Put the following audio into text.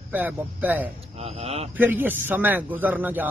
پے بپے، پھر یہ سمے گزر نہ جائے۔